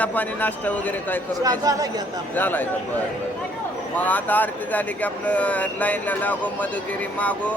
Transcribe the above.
पाणी नाश्ता वगैरे काय करून झाला की आता. झालाय का? बर बर. मग आता आरती झाली की आपलं लाईनला लागो, मधुगिरी मागो.